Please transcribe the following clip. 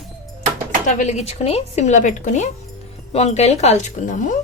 Stove వెలిగించుకుని సిమ్లో పెట్టుకుని వంకాయలు కాల్చుకుందాము.